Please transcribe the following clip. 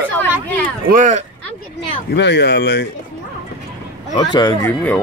What? I'm getting out. You know y'all ain't. I'm trying to get me a